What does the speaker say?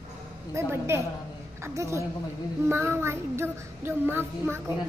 भाई बर्थडे। अब देखिए माँ वाली जो माँ को।